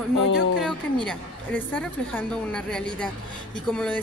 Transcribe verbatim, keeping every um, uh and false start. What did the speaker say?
No, yo creo que, mira, está reflejando una realidad y como lo